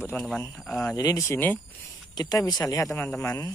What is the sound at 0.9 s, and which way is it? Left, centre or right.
Speech, left.